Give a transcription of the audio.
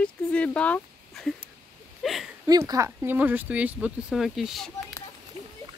Gzyba. Miłka, nie możesz tu jeść, bo tu są jakieś.